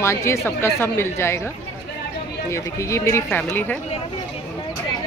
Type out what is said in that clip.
चाहिए सबका सब मिल जाएगा। ये देखिए, ये मेरी फैमिली है।